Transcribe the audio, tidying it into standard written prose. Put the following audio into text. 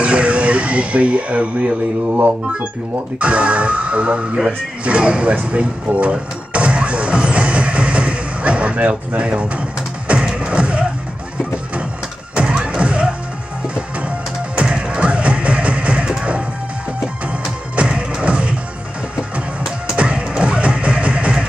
It would be a really long flipping, what they call it, a long USB port. Or male to male.